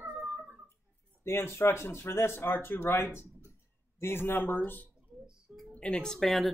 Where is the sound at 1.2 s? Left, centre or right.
Left.